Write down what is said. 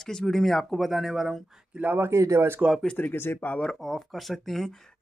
इस वीडियो में आपको बताने वाला हूँ कि लावा के इस डिवाइस को आप किस तरीके से पावर ऑफ कर सकते हैं।